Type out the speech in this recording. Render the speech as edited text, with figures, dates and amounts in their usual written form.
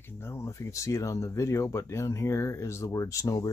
I don't know if you can see it on the video, but down here is the word Snowbeard.